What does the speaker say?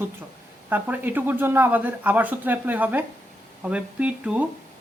সূত্র। তারপরে এটুকুর জন্য আমাদের আবার সূত্র অ্যাপ্লাই হবে, হবে P2।